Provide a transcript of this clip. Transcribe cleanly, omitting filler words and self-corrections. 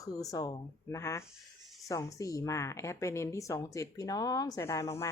คือ2นะคะ24มาแอดไปเน้นที่27พี่น้องเสียดายมากๆ